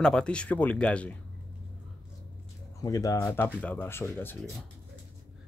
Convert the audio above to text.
Να πατήσεις πιο πολύ γκάζι. Έχουμε και τα άπλυτα τώρα, sorry, κάτσε λίγο.